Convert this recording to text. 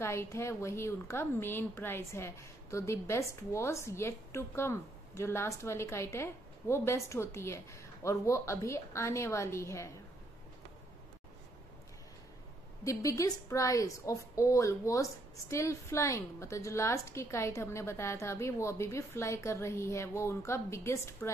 Kite है वही उनका मेन प्राइज है। तो the best was yet to come, जो लास्ट वाली काइट है वो बेस्ट होती है और वो अभी आने वाली है। The biggest prize of all was still flying, मतलब जो लास्ट की काइट हमने बताया था अभी, वो अभी भी फ्लाई कर रही है, वो उनका बिगेस्ट।